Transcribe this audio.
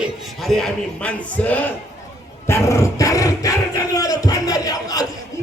अरे आम्ही माणसं तर तर तर जनावर फाडणारी अवलाद.